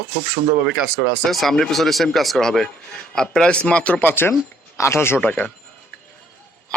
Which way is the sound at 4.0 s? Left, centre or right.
Left.